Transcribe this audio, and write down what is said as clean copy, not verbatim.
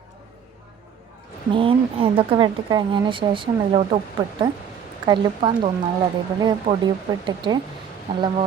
മീൻ ഇതൊക്കെ വെട്ടിക്കഴിഞ്ഞതിന് ശേഷം ഇതിലോട്ട് ഉപ്പിട്ട്, കല്ലുപ്പാന്ന് തോന്നുന്നല്ലോ, അതേപോലെ പൊടിയുപ്പിട്ടിട്ട് നല്ലപോലെ.